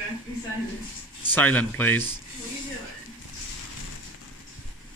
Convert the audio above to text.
Be silent. Silent, please. What are you doing?